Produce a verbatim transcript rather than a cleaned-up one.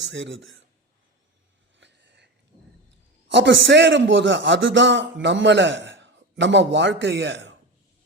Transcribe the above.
சேருது. அப்ப சேரும்போது அதுதான் நம்மளை, நம்ம வாழ்க்கைய.